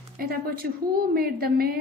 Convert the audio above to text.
یِتھَے پٲٹھۍ چھُ who made the.